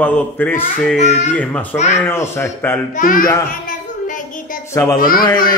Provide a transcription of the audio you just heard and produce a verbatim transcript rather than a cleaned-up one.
Sábado trece diez más o menos, a esta altura. Sábado nueve.